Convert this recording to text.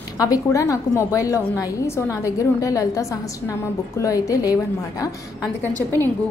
అవి కూడా నాకు మొబైల్లో ఉన్నాయి. సో నా దగ్గర ఉండే లలిత సహస్రనామ బుక్లో అయితే లేవన్నమాట. అందుకని చెప్పి నేను